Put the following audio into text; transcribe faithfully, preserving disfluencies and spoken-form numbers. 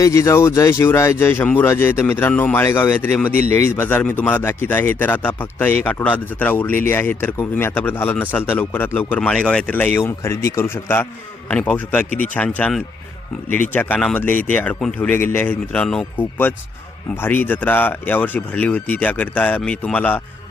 जय जिजाऊ, जय शिवराय, जय शंभूराजे. तर मित्रांनो, माळेगाव यात्रेमधील लेडीज बाजार मी तुम्हाला दाखवित आहे. तर आता फक्त एक आठवडा जत्रा उरलेली आहे. तर तुम्ही आतापर्यंत आला नसाल तर लवकरात लवकर माळेगाव यात्रेला येऊन खरेदी करू शकता. आणि पाहू शकता किती छान छान लेडीजच्या कानामधले इथे अडकून ठेवले गेले आहेत. मित्रांनो, खूपच भारी जत्रा यावर्षी भरली होती. त्याकरिता मी तुम्हाला.